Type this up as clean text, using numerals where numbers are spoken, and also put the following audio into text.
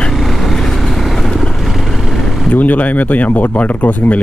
जून जुलाई में तो यहाँ बहुत वाटर क्रॉसिंग मिलेगी।